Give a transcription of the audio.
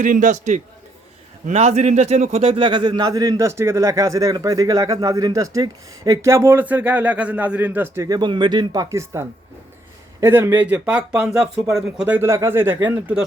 Industry, নাজির industry কিন্তু খোদাই লেখা আছে, নাজির ইন্ডাস্ট্রি লেখা আছে। দেখেন এদিকে লেখা আছে নাজির ইন্ডাস্ট্রি, এই ক্যাবলসের গায়ে লেখা আছে নাজির ইন্ডাস্ট্রি এবং মেড ইন পাকিস্তান। এদের মেয়ে যে পাক পাঞ্জাব সুপার একদম খোদাই লেখা আছে। দেখেন একটু।